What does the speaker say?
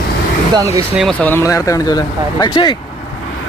ഇതാണ് ഗൈസ് നിയമസഭ, നമ്മൾ നേരത്തെ കാണിച്ച പോലെ. അക്ഷയ്.